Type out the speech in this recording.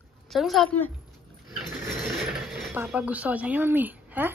चलो साथ में, पापा गुस्सा हो जाएंगे मम्मी है।